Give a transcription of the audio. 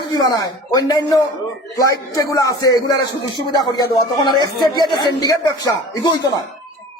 বানায়, অন্যান্য ফ্লাইট যেগুলো আছে এগুলার সুযোগ সুবিধা করিয়া দেওয়া, তখন আর একচেটিয়া যে সিন্ডিকেট ব্যবসা এগুলো হইতো না।